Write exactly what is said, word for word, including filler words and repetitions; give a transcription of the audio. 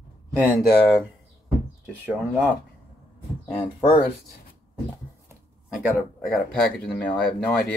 And uh, just showing it off. And first, I got a I got a package in the mail. I have no idea.